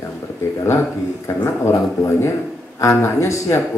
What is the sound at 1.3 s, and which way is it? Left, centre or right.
A man's voice, left.